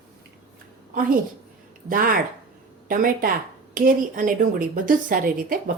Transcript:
અહીં દાળ, ટમેટાં, કેરી અને ડુંગળી બધું જ સારી રીતે.